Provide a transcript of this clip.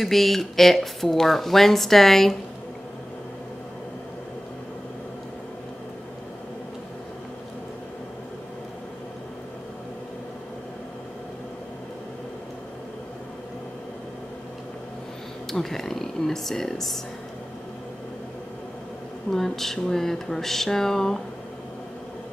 Be it for Wednesday. Okay, and this is lunch with Rochelle.